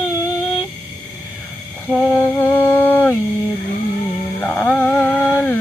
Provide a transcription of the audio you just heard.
Khairil.